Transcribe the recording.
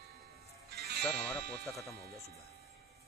Sir हमारा पोता ख़त्म हो गया सुबह।